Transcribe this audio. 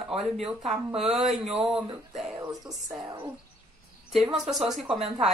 Olha o meu tamanho, meu Deus do céu. Teve umas pessoas que comentaram.